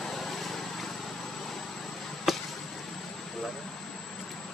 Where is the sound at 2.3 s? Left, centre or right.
Centre.